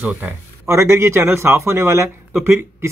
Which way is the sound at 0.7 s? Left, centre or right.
Right.